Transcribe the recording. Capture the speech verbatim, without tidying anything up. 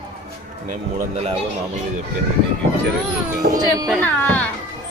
నేను మూడు వందల యాభై మామూలుగా చెప్పాను, నీకు ఇచ్చే రేటు చెప్పాను. చెప్పునా?